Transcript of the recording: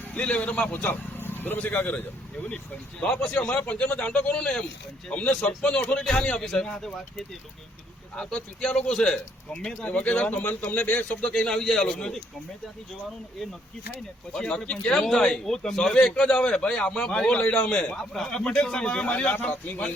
નહીં લેવે તો માફો, ચાલ બરોબર છે, કાં કરે છે? એવું નહીં, પંચાયત તો પછી અમારા પંચાયતમાં જાણ તો કરો ને એમ. અમને સરપંચ ઓથોરિટી હાની આપી સાહેબ? એમના હાથે વાત થઈ હતી, એ લોકો એવું કીધું કે આ તો ચૂતિયા લોકો છે. એ ગમે ત્યાંથી વગેરે જવાનું. તમને બે શબ્દ કહીને આવી જાય આ લોકો. એવું નથી, ગમે ત્યાંથી જવાનું ને એ નક્કી થાય ને પછી આપણે પણ નક્કી કેમ થાય? હું તમને સર્વે એક જ આવે ભાઈ, આમાં બહુ લડ્યા અમે. પટેલ સાહેબ, હવે મારી વાત પ્રાથમિક.